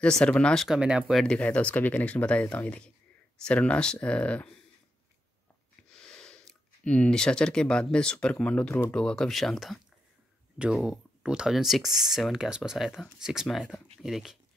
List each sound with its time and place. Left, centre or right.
0.0 s speech: centre
0.7 s speech: centre
1.3 s speech: left
5.9 s speech: centre